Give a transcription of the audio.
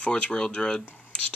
Forgeworld Dread.